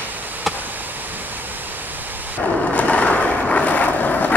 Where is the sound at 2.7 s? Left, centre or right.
Left.